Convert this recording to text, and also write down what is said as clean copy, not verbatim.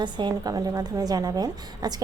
আছেন কমেন্টের মাধ্যমে জানাবেন। আজকে।